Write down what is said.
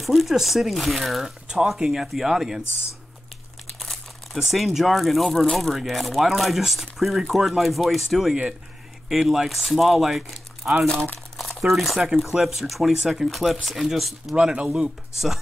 If we're just sitting here talking at the audience, the same jargon over and over again, why don't I just pre-record my voice doing it in like small, like, I don't know, 30-second clips or 20-second clips and just run it in a loop? So